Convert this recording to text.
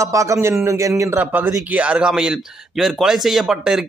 பாக்கம் என்கின்ற பகுதிக்கு அருகாமையில் இவர் கொலை செய்யப்பட்டிருக்கிறார்.